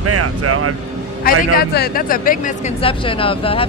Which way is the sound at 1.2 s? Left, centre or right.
Left.